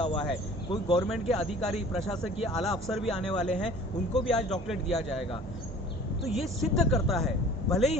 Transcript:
हुआ है। कोई गवर्नमेंट के अधिकारी, प्रशासकीय आला अफसर भी आने वाले हैं, उनको भी आज डॉक्टरेट दिया जाएगा। तो ये सिद्ध करता है, भले ही।